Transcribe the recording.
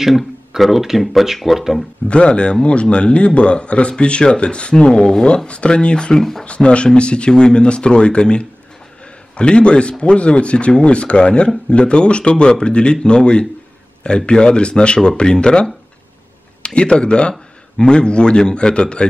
Коротким патчкордом. Далее можно либо распечатать снова страницу с нашими сетевыми настройками, либо использовать сетевой сканер для того, чтобы определить новый IP-адрес нашего принтера. И тогда мы вводим этот